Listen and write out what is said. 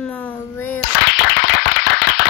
Veo.